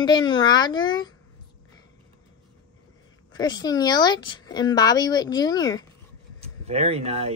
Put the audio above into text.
Brendan Rodgers, Christian Yelich, and Bobby Witt Jr. Very nice.